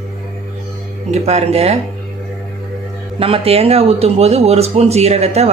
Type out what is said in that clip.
இங்கே பாருங்க, நம்ம தேங்காய் ஊற்றும் போது ஒரு ஸ்பூன் சீரகத்தை